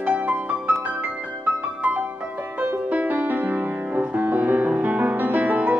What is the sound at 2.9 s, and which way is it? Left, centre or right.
Music, right.